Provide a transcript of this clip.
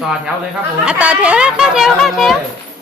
ต่อแถวเลยครับผม อ่ะต่อแถวแล้วเข้าแถวเข้าแถว